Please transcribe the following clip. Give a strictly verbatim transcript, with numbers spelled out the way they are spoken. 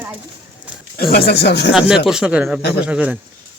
আপনি প্রশ্ন করেন, আপনি প্রশ্ন করেন।